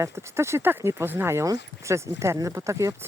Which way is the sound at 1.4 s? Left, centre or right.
Right.